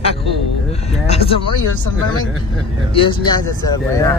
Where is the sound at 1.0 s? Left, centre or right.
Centre.